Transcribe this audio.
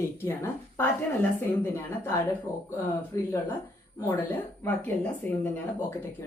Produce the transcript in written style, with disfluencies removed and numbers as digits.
80 ആണ്. പാറ്റേൺ എല്ലാം സെയിം തന്നെയാണ്. താഴെ ഫ്രോക്ക് ഫ്രില്ലുള്ള മോഡല്, ബാക്കിയെല്ലാം സെയിം തന്നെയാണ്. പോക്കറ്റൊക്കെ.